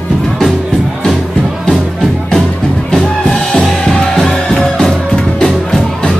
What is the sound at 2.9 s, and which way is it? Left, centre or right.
Music, centre.